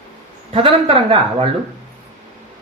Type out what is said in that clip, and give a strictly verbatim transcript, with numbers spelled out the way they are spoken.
తదనంతరంగా వాళ్ళు.